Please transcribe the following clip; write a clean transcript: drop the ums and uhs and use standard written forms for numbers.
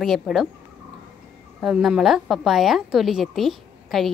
അറിയപ്പെടും. നമ്മൾ പപ്പായ തൊലി ചെത്തി കഴുകി.